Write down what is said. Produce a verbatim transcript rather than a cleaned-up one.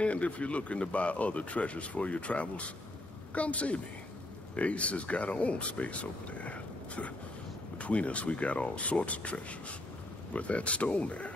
And if you're looking to buy other treasures for your travels, come see me. Ace has got her own space over there. Between us, we got all sorts of treasures. But that stone there,